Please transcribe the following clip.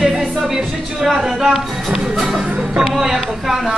Ciebie sobie w życiu radę da, tylko moja kochana.